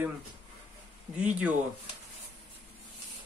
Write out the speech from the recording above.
Видео.